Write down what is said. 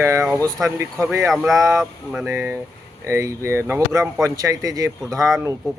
অবস্থান বিক্ষোভে আমরা মানে এই নবগ্রাম পঞ্চায়েতে যে প্রধান,